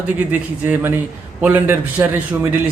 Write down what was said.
দিকে দেখি যে মানে পোল্যান্ডের ভিসার রেশিও মিডল।